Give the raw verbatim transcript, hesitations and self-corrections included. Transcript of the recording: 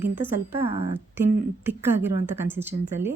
ಸ್ವಲ್ಪ ತಿನ್ ತಿಕ್ಕಾಗಿರುವಂಥ ಕನ್ಸಿಸ್ಟೆನ್ಸಲ್ಲಿ.